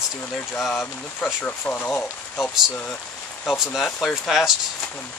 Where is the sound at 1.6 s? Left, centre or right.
Left.